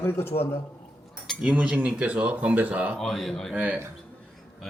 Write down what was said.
그러니까 좋아한다. 이문식님께서 건배사. 아 예. 예.